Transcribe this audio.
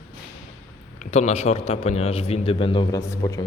To na shorta, ponieważ windy będą wraz z pociągiem.